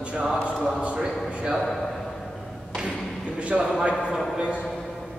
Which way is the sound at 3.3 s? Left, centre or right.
Right.